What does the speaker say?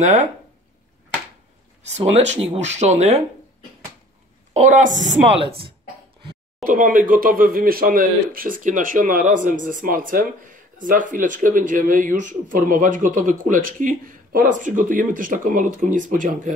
Słonecznik łuszczony oraz smalec. To mamy gotowe, wymieszane wszystkie nasiona razem ze smalcem. Za chwileczkę będziemy już formować gotowe kuleczki oraz przygotujemy też taką malutką niespodziankę.